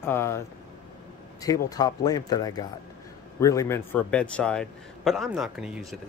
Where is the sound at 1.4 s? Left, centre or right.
Centre.